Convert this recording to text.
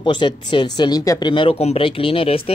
Pues se limpia primero con brake cleaner este.